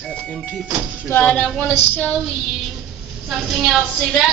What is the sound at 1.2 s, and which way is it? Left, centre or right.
Female singing, centre.